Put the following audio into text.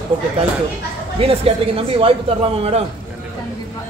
Okay, thank you. Venus catering நம்பி வாய்ப்பு தரலாமா madam?